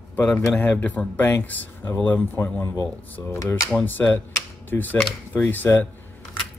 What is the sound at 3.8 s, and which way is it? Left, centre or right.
Speech, left.